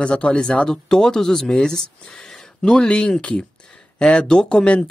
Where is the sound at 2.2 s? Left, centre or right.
Centre.